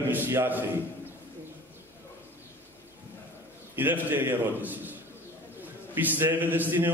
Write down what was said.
Οι άθεοι. Η δεύτερη ερώτηση. Πιστεύετε στην